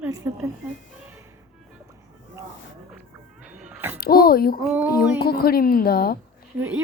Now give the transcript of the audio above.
오, 융코클입니다.